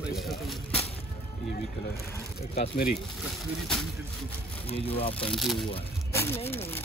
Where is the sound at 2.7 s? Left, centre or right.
Left.